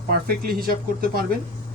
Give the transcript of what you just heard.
Perfectly হিসাব করতে পারবেন।